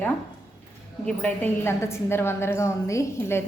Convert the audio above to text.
ఇంక ఇప్పుడైతే ఇల్లు అంతా చిందర వందరగా ఉంది. ఇల్లు అయితే.